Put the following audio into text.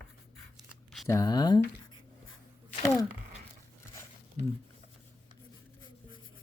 자. 응.